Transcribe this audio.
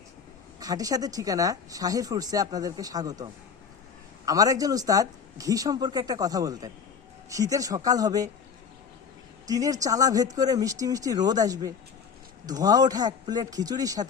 খাঁটি স্বাদের ঠিকানা শাহির ফুডসে আপনাদেরকে স্বাগতম। আমার একজন উস্তাদ ঘি সম্পর্কে একটা কথা বলতেন। শীতের সকাল হবে, টিনের চালা ভেদ করে মিষ্টি মিষ্টি রোদ আসবে, ধোঁয়া ওঠা এক প্লেট খিচুড়ির সাথে।